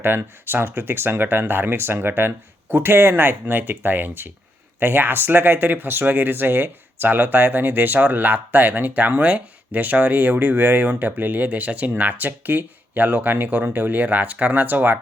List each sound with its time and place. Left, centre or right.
0.2 s speech: right